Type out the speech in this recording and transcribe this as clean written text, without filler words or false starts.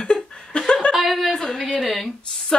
I was at the beginning. So.